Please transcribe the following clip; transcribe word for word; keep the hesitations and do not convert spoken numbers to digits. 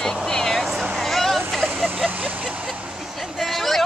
There. So and then.